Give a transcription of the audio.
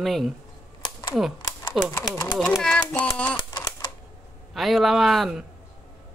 Kuning. Ayo lawan.